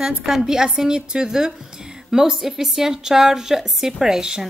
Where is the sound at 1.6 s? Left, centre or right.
Centre.